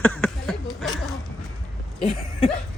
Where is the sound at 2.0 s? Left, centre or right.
Left.